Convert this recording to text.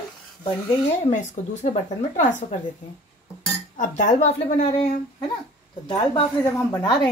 बन गई है। मैं इसको दूसरे बर्तन में ट्रांसफ़र कर देती हूँ। अब दाल बाफले बना रहे हैं हम, है ना। तो दाल बाफले जब हम बना रहे